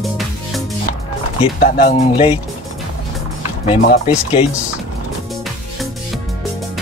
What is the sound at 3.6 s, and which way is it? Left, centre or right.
Speech, centre.